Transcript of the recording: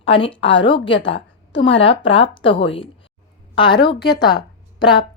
आणि आरोग्यता तुम्हाला प्राप्त होईल. आरोग्यता प्राप्त.